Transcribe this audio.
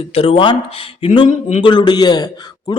தருவான். இன்னும் உங்களுடைய